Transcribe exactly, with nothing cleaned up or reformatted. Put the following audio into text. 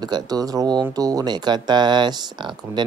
Dekat tu terowong tu naik ke atas. Ha, kemudian.